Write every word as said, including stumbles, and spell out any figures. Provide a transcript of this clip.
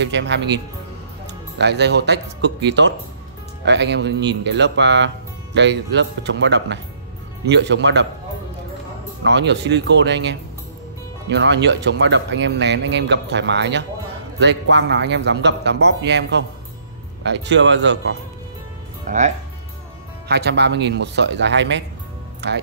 Thêm cho em hai mươi nghìn. Đấy, dây Hotex cực kỳ tốt. Đấy, anh em nhìn cái lớp đây, lớp chống va đập này, nhựa chống va đập, nó nhiều silicone đấy anh em, nhưng nó là nhựa chống va đập, anh em nén anh em gập thoải mái nhá. Dây quang nào anh em dám gập dám bóp như em không? Đấy, chưa bao giờ có. Đấy, hai trăm ba mươi nghìn một sợi dài hai mét. Đấy.